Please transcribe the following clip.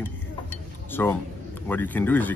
So what you can do is you